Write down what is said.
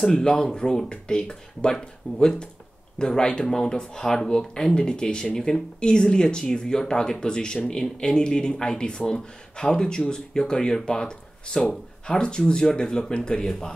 It's a long road to take, but with the right amount of hard work and dedication, you can easily achieve your target position in any leading IT firm. How to choose your career path. So, how to choose your development career path.